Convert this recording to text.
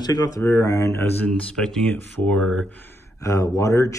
I took off the rear iron. I was inspecting it for water.